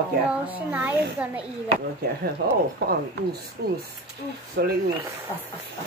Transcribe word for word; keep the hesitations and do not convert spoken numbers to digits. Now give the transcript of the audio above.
Okay. No, Shania's gonna eat it. Okay. Oh, fun. Oos, oos. Soli oos.